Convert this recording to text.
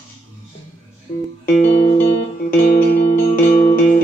(no speech)